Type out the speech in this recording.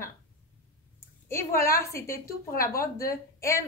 Et voilà, c'était tout pour la boîte de